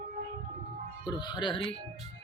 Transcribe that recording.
Berhari-hari.